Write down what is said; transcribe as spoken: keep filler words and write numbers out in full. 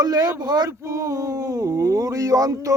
ভরপুর অন্তর।